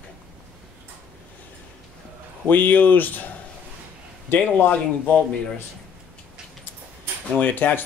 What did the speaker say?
We used data logging voltmeters, and we attached